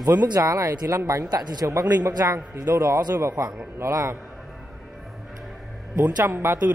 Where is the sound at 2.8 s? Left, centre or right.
Right.